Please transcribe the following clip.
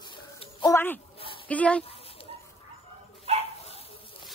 Ô bạn này, cái gì đây?